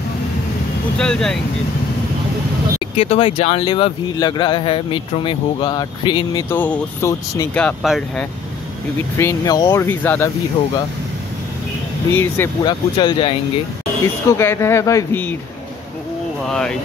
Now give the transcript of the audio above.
कुचल जाएंगे। देख के तो भाई जानलेवा भीड़ लग रहा है, मेट्रो में होगा, ट्रेन में तो सोचने का पर है, क्योंकि ट्रेन में और भी ज़्यादा भीड़ होगा, भीड़ से पूरा कुचल जाएंगे। इसको कहते हैं भाई भीड़। ओ भाई।